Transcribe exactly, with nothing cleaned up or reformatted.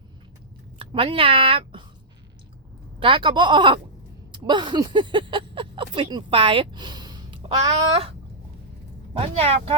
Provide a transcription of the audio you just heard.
มันหยาบ กากระบอกออก เบิ่ง ฟินไป ว้า มันหยาบค่ะ